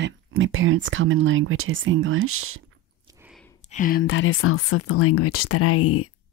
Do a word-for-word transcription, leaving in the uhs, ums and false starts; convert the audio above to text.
My parents' common language is English, and that is also the language that I